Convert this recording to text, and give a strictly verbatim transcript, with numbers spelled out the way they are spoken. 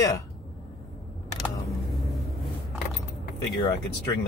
Yeah. Um, figure I could string